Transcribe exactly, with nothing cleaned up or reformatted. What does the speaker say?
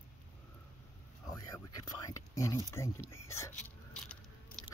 Oh yeah, we could find anything in these.